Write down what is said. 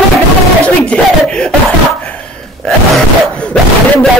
my god, I actually did it! I didn't.